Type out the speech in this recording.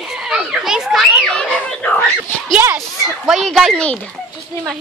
Please come. Yes. What you guys need? Just need my.